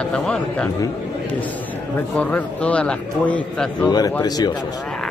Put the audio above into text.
Catamarca, que es recorrer todas las cuestas, todos lugares preciosos.